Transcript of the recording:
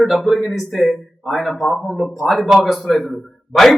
డబ్బులు గినిస్తే ఆయన పాపంలో పాలిభాగస్తులవుతాడు.